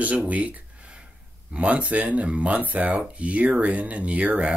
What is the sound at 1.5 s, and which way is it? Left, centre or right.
Speech, right.